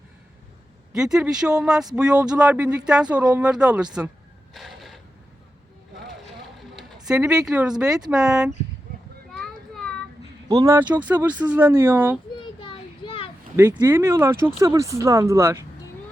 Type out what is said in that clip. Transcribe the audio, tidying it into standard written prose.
Getir, bir şey olmaz. Bu yolcular bindikten sonra onları da alırsın. Seni bekliyoruz Batman. Bunlar çok sabırsızlanıyor. Bekleyemiyorlar, çok sabırsızlandılar.